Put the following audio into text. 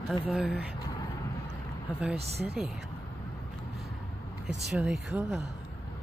Of our city. It's really cool.